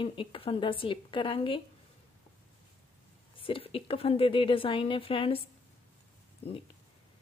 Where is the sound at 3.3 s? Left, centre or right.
Left.